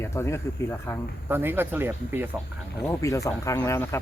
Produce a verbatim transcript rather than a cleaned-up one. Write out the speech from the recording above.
ตอนนี้ก็คือปีละครั้ง ตอนนี้ก็เฉลี่ยเป็นปีละสองครั้ง โอ้ปีละสองครั้งแล้วนะครับ